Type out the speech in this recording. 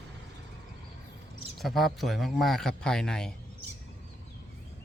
สภาพสวยมาก ๆ ครับภายใน